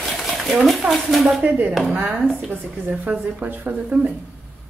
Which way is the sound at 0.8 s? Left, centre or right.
Right.